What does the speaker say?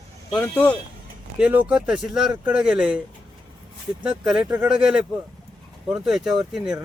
परंतु ते लोक तहसीलदारकडे गेले, तिथनं कलेक्टरकडे गेले, परंतु याच्यावरती निर्णय.